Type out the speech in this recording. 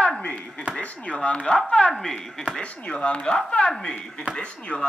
On me. Listen, you hung up on me. Listen, you hung up on me. Listen, you